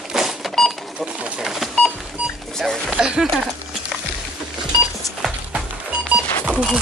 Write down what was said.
Oh, I'm sorry.